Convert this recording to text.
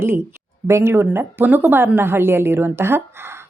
ಬೆಂಗಳೂರಿನ ಪುನುಗುಮಾರನಹಳ್ಳಿಯಲ್ಲಿರುವಂತಹ.